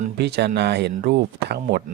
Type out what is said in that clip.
พิจารณาเห็นรูปทั้งหมด